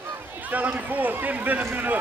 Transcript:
Ik stel aan u voor Tim Binnenmuller.